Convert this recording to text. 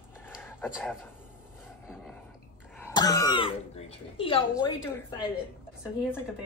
Let's have a little evergreen tree. He got way too excited. So he has like a